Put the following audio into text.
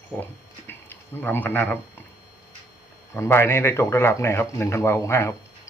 โอ้ ลำขนาดครับ ตอนบ่ายนี้ได้โจกได้หลับแน่ครับ1 ธันวาคม 65ครับ